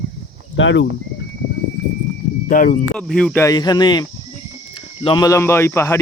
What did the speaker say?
দারুণ দারুণ ভিউটা। এখানে লম্বা লম্বা ওই পাহাড়ি।